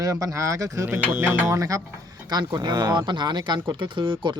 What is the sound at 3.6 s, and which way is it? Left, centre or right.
Speech, right.